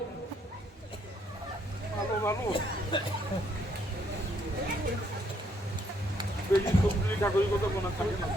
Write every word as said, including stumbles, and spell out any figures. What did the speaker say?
ভালো ভালো। বেশি সবজি ঠাকুরের কথা মনে থাকে না।